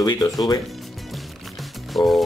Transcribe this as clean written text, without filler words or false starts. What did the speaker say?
Tubito sube. O